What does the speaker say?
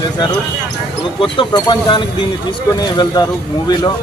చేశారు. ఒక కొత్త ప్రపంచానికి దీన్ని తీసుకొని వెళ్తారు మూవీలో.